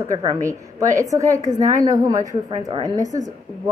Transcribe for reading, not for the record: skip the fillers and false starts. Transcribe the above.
Took her from me. But it's okay, because now I know who my true friends are. And this is